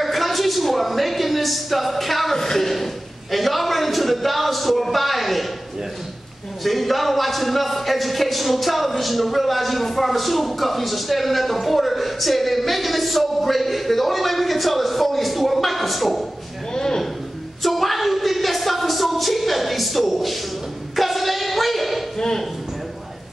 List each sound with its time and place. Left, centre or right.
0.0 s a woman's voice: centre
2.3 s speech: centre
2.7 s speech: centre
6.6 s speech: centre
16.7 s a sound: centre
17.6 s a sound: centre